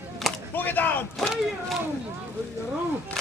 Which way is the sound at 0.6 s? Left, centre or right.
Left.